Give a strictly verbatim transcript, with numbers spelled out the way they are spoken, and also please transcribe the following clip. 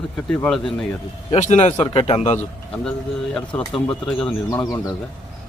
ಕಟ್ಟಿ ಭಾಳ ದಿನ ಆಗ್ಯದ. ಎಷ್ಟು ದಿನ ಆಯ್ತು ಸರ್ ಕಟ್ಟಿ ಅಂದಾಜು? ಅಂದಾಜು ಎರಡು ಸಾವಿರದ ಹತ್ತೊಂಬತ್ತರಾಗ ಅದು ನಿರ್ಮಾಣಗೊಂಡದ.